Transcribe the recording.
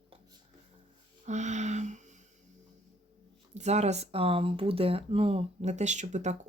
Зараз буде, ну, не те, щоб так.